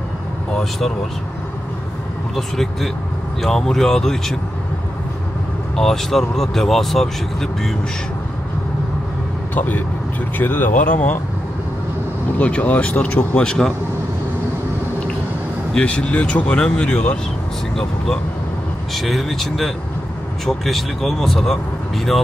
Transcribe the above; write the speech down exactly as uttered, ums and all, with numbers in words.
Ağaçlar var. Burada sürekli yağmur yağdığı için ağaçlar burada devasa bir şekilde büyümüş. Tabii Türkiye'de de var ama buradaki ağaçlar çok başka. Yeşilliğe çok önem veriyorlar Singapur'da. Şehrin içinde çok yeşillik olmasa da bina.